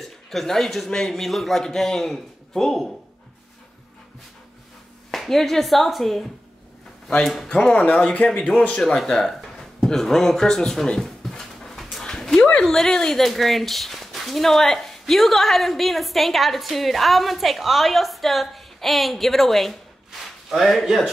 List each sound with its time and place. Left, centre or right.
0.0 s a man's voice: centre
5.1 s speech: centre
7.4 s speech: centre
8.9 s a sound: centre
12.6 s speech: centre